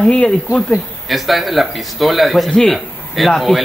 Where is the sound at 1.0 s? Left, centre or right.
Centre.